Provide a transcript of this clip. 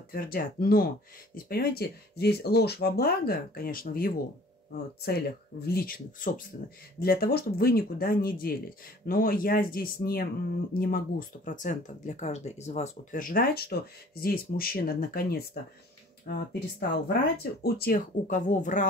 Подтвердят. Но здесь, понимаете, здесь ложь во благо, конечно, в его целях, в личных, собственно, для того, чтобы вы никуда не делись. Но я здесь не могу 100% для каждой из вас утверждать, что здесь мужчина наконец-то перестал врать у тех, у кого врал.